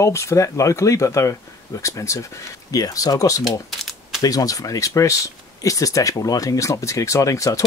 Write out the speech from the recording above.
Bulbs for that locally, but they were expensive. Yeah, so I've got some more. These ones are from AliExpress. It's just dashboard lighting, it's not particularly exciting. So